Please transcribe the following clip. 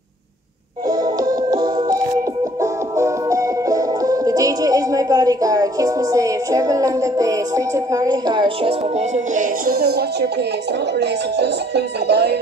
The DJ is my bodyguard, keeps me safe, treble and the bass, free to party hard, stress won't go to waste. Should I watch your pace, not racing, just cruising by.